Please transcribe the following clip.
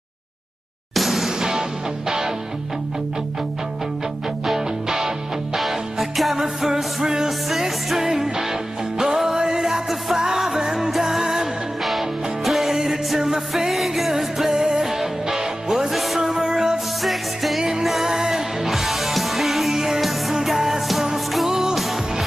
I got my first real six string, bought it at the 5 and dime, played it till my fingers bled. Was the summer of '69. Me and some guys from school.